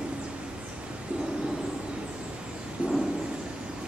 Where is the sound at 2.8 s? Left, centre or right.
Right.